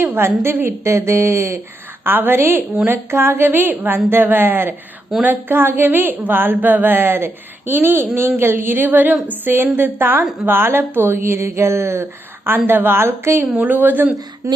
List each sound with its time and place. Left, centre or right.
0.0 s speech: right
2.0 s a woman's voice: right
12.5 s a woman's voice: right
13.6 s a woman's voice: right
14.4 s speech: right